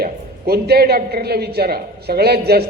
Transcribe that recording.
कोणत्याही डॉक्टरला विचारा, सगळ्यात जास्त.